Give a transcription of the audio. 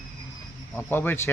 Ongkorbai.